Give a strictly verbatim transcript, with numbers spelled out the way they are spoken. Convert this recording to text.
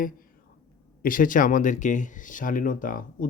এসেছে আমাদেরকে শালীনতা।